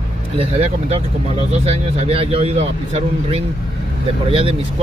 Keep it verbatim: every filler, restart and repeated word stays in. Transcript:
Les había comentado que como a los doce años había yo ido a pisar un ring de por allá de mis.